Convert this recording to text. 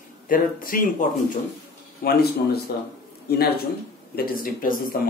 There are three important zones. One is known as the inner zone, that is represents the